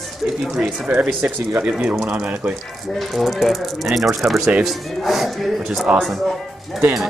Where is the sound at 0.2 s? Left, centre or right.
Centre.